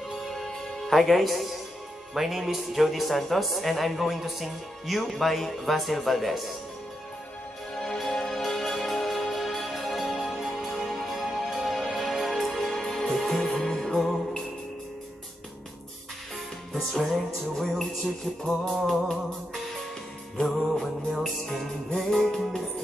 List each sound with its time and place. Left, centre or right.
0.2 s music: centre
2.1 s a woman's voice: centre
7.7 s music: centre
16.7 s music: centre
18.8 s a woman's voice: centre
20.3 s music: centre